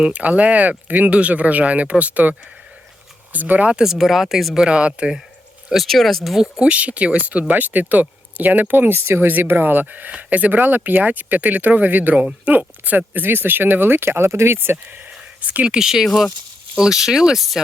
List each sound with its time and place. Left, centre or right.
0.1 s speech: right
3.3 s speech: right
3.9 s speech: centre
4.5 s speech: centre
5.6 s speech: centre
6.6 s speech: right
8.9 s speech: right
12.1 s speech: right
13.2 s speech: right
15.4 s speech: right
15.7 s speech: centre